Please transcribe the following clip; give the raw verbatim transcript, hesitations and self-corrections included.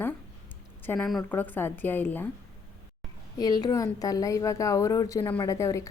ಚೆನ್ನಾಗಿ ನೋಡ್ಕೊಳ್ಳೋಕೆ ಸಾಧ್ಯ ಇಲ್ಲ. ಎಲ್ಲರೂ ಅಂತಲ್ಲ, ಇವಾಗ ಅವ್ರವ್ರ ಜೀವನ ಮಾಡೋದೇ ಅವ್ರಿಗೆ.